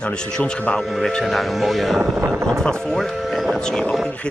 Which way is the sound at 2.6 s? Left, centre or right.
Centre.